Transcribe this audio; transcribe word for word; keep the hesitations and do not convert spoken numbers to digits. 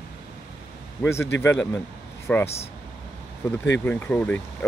Where's the development for us, for the people in Crawley?